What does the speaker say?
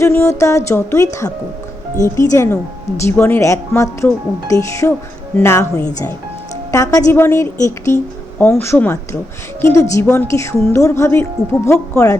প্রয়োজনীয়তা যতই থাকুক, এটি যেন জীবনের একমাত্র উদ্দেশ্য না হয়ে যায়। টাকা জীবনের একটি অংশ মাত্র, কিন্তু জীবনকে সুন্দরভাবে উপভোগ করার।